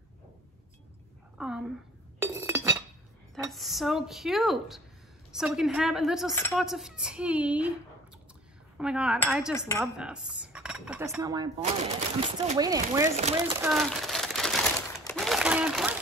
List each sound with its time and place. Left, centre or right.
1.4 s cutlery: centre
2.1 s clink: centre
3.4 s cutlery: centre
8.7 s cutlery: centre
12.4 s speech: centre
13.1 s speech: right
13.6 s crumpling: centre
15.0 s a sound: centre